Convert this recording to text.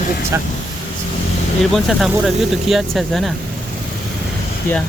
한국차. 일본차 다 몰아. 이것도 기아차잖아. 기아.